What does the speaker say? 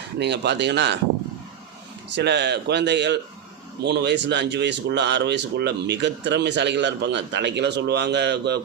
நீங்கள் பார்த்தீங்கன்னா சில குழந்தைகள் 3 வயசில், 5 வயசுக்குள்ளே, 6 வயசுக்குள்ளே மிக திறமைசாலிகளாக இருப்பாங்க. தலைக்கீழ சொல்லுவாங்க.